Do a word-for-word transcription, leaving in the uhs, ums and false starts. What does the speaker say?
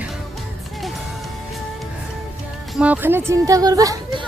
মা ওখানে চিন্তা করবে।